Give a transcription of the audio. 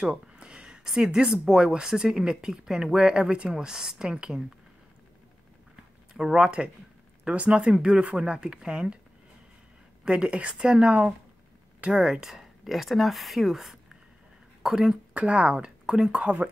See, this boy was sitting in the pig pen where everything was stinking, rotted. There was nothing beautiful in that pig pen. But the external dirt, the external filth couldn't cover.